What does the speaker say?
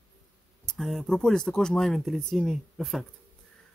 Прополіс також має вентиляційний ефект.